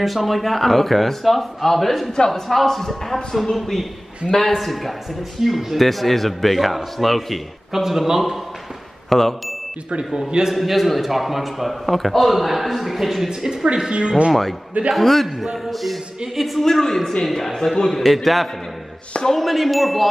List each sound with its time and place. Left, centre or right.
0.0 s a man's voice: centre
2.1 s speech: centre
2.4 s a man's voice: centre
5.4 s a man's voice: centre
5.8 s a man's voice: centre
7.8 s a man's voice: centre
9.1 s a man's voice: centre
10.1 s a man's voice: right
10.5 s a man's voice: centre
13.3 s a man's voice: right
13.7 s speech: right
15.0 s a man's voice: centre
16.6 s a man's voice: centre